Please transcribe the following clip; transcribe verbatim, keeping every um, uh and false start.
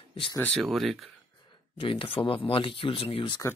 इस तरह से और एक जो in the form of molecules हम यूज़ कर।